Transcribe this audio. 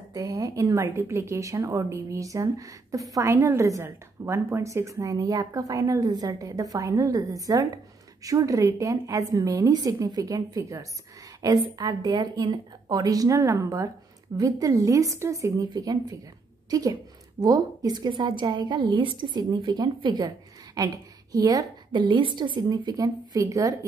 सकते हैं इन मल्टीप्लिकेशन और division the final result 1.69 है, ये आपका final result है। The final result should retain as many significant figures as are there in original number with least significant figure. ठीक है, वो किसके साथ जाएगा, least significant figure. And here the least significant figure.